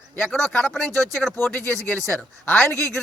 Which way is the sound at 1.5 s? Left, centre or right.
Left.